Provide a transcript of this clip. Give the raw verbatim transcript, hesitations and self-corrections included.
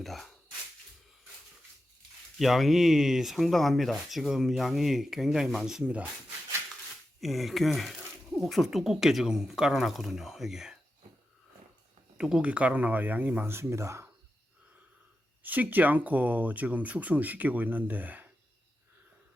양이 상당합니다. 지금 양이 굉장히 많습니다. 이게 옥수수 두껍게 지금 깔아놨거든요. 이게 두껍게 깔아놔가 양이 많습니다. 식지 않고 지금 숙성시키고 있는데.